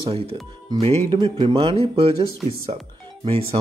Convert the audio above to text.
සහිත මේ ඉඩමේ ප්‍රමාණය පර්චස් 20ක්. මේ.